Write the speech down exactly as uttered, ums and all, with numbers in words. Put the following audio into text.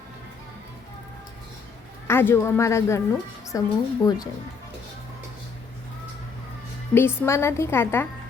આ જો અમારા ઘરનું સમૂહ ભોજન. ડીશમાં નથી ખાતા.